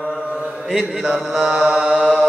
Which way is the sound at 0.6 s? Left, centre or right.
Centre.